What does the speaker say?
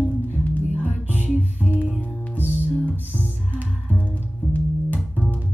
Heart she feels so sad.